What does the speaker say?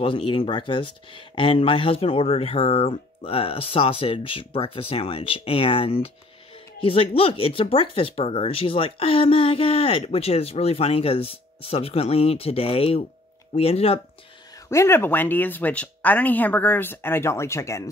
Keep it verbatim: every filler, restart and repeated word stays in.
Wasn't eating breakfast, and my husband ordered her a sausage breakfast sandwich, and he's like, look, it's a breakfast burger. And she's like, oh my God, which is really funny because subsequently today we ended up, we ended up at Wendy's, which I don't eat hamburgers and I don't like chicken.